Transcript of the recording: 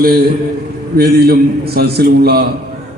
വേദിയിലും സദസ്സിലുമുള്ള.